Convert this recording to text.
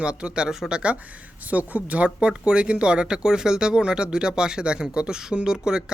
মাত্র 1300 টাকা। সো খুব ঝটপট করে কিন্তু অর্ডারটা করে ফেলতে হবে। ওনাটা দুইটা পাশে দেখেন কত সুন্দর করে।